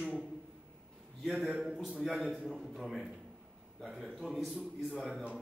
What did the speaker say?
Jede ukusnu janjetinu u Promeniju. Dakle, to nisu izvanredne.